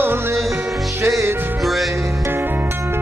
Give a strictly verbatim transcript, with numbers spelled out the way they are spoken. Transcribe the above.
Shades of gray.